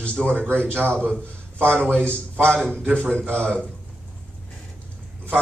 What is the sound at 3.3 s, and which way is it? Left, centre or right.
Speech, left.